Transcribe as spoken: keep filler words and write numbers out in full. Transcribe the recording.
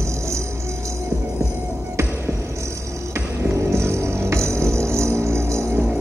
(no speech)